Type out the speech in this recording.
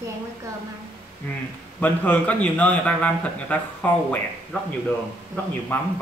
Chan với cơm ăn. Ừ. Bình thường có nhiều nơi người ta ram thịt, người ta kho quẹt rất nhiều đường, rất nhiều mắm.